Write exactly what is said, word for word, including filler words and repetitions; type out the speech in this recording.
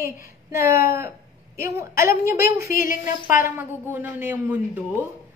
Na, yung, alam niyo ba yung feeling na parang magugunaw na yung mundo?